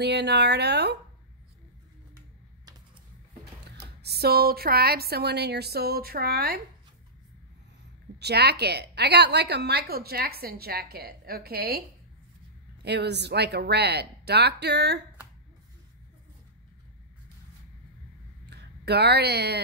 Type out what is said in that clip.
Leonardo. Soul Tribe, someone in your soul tribe. Jacket. I got like a Michael Jackson jacket, okay? It was like a red. Doctor. Garden.